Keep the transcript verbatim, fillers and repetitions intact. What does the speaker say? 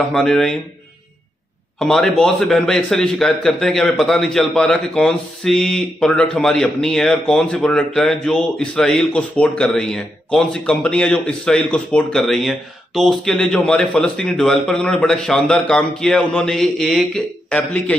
रहीम। हमारे बहुत से बहन भाई अक्सर ये शिकायत करते हैं कि हमें पता नहीं चल पा रहा कि कौन सी प्रोडक्ट हमारी अपनी है और कौन सी प्रोडक्ट है जो इसराइल को सपोर्ट कर रही हैं, कौन सी कंपनी है जो इसराइल को सपोर्ट कर रही हैं। तो उसके लिए जो हमारे फ़लस्तीनी डेवलपर, उन्होंने बड़ा शानदार काम किया है। उन्होंने एक एप्लीकेशन।